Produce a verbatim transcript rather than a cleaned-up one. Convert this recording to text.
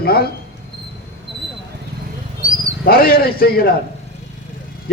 வரையறை செய்கிறார்.